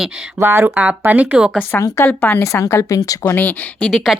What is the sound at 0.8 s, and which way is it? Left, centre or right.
Speech, centre.